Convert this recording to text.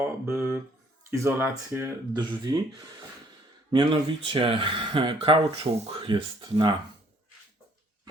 Izolację drzwi. Mianowicie kauczuk jest na